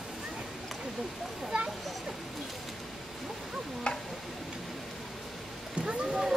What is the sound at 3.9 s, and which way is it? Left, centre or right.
Tick-tock, left.